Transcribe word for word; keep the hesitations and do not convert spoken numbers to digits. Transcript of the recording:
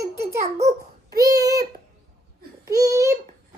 सांगू, पीप पीप.